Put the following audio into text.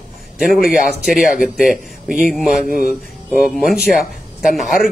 ಜನಗಳಿಗೆ ಆಶ್ಚರ್ಯ ಆಗುತ್ತೆ. ಈ ಮನುಷ್ಯ ತನ್ನ ಆರೋಗ್ಯ.